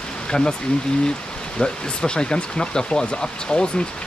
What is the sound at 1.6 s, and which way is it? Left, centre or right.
Speech, left.